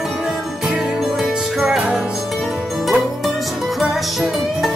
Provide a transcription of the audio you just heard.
Kittiwakes cries, the rollers are crashing.